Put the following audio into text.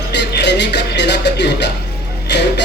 सैनिकच सेनापती होता. चौथा.